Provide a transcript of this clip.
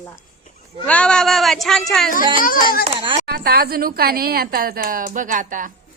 वा वा वा वा, छान छान. छान छान छान. आता अजून उकाने आता बघा आता.